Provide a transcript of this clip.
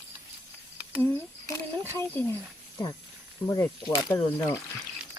บ่แม่นมันไข่ติเนี่ย จากบ่ได้กวาดตะลุนแล้ว